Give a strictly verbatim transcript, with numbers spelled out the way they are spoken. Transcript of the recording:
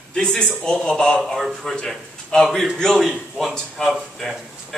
This is all about our project. Uh, we really want to help them.